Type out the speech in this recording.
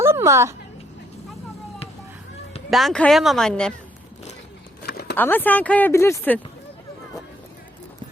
Mı? Ben kayamam annem. Ama sen kayabilirsin.